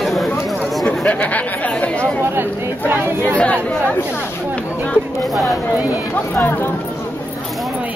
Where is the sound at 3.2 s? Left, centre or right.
Left.